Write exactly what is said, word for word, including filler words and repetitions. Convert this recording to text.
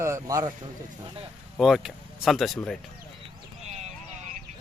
మహారాష్ట్ర నుంచి వచ్చినాం. ఓకే, సంతోషం, రైట్.